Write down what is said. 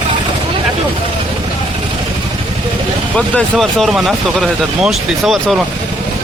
બધા સવાર સવારમાં નાસ્તો કરે છે, મોસ્ટલી સવાર સવારમાં.